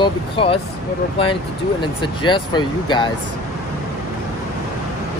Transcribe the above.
Because what we're planning to do and then suggest for you guys.